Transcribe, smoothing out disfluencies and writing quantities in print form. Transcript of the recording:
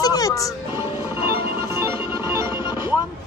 It.